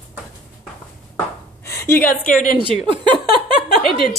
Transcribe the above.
You got scared, didn't you? I did.